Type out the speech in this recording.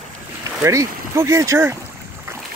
Ready? Go get it, Chur.